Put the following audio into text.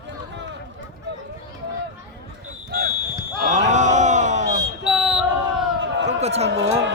아, 꺾어 차고.